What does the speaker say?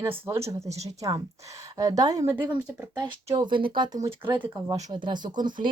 І насолоджуватись життям. Далі ми дивимося про те, що виникатимуть критика в вашу адресу, конфлікти.